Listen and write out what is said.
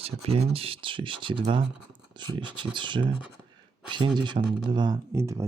5, 32, 33, 52 i